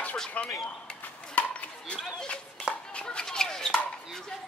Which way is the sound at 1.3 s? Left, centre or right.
Left.